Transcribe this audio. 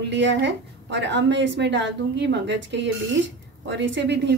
लिया है और अब मैं इसमें डाल दूंगी मगज के ये बीज और इसे भी।